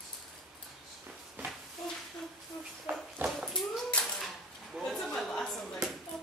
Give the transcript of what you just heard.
That's what my last one was like.